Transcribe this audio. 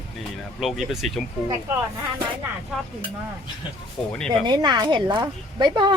นี่นะครับโลกนี้เป็นสีชมพู แต่ก่อนนะคะน้อยหนาชอบกินมาก โอ้โหนี่ เดี๋ยว แบบ นี้หนาเห็นแล้วบ๊ายบาย